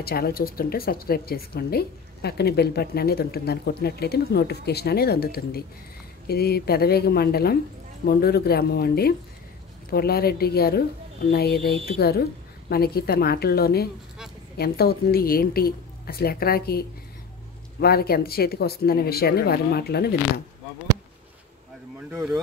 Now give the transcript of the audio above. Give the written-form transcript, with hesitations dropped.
Channel చూస్తుంటే subscribe చేసుకోండి. పక్కనే బెల్ బటన్ అనేది ఉంటుంది, దాన్ని కొట్టినట్లయితే మీకు నోటిఫికేషన్ అనేది అందుతుంది. ఇది పెదవేగి మండలం మొండూరు గ్రామం అండి. పుల్లారెడ్డి గారు ఉన్న ఈ రైతు గారు మనకి తన మాటల్లోనే ఎంత అవుతుంది, ఏంటి అసలు ఎకరాకి వారికి ఎంత చేతికి వస్తుందనే విషయాన్ని వారి మాటల్లోనే విందాం. బాబు, అది మొండూరు.